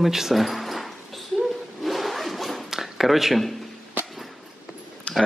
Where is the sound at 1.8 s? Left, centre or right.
Centre.